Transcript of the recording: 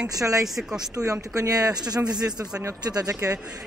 Większe lejsy kosztują, tylko nie, szczerze mówiąc, jestem w stanie odczytać, jakie